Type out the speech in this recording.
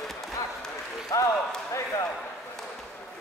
Foul, 9-11.